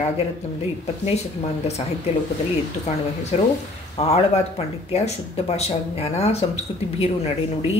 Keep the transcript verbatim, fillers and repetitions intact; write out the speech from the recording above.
ರಾಜರತ್ನಂದು ಇಪ್ಪತ್ತನೇ ಶತಮಾನದ ಸಾಹಿತ್ಯ ಲೋಕದಲ್ಲಿ ಎದ್ದು ಕಾಣುವ ಹೆಸರು. ಆಳವಾದ ಪಾಂಡಿತ್ಯ, ಶುದ್ಧ ಭಾಷಾ ಜ್ಞಾನ, ಸಂಸ್ಕೃತಿ ಭೀರು ನಡೆನುಡಿ.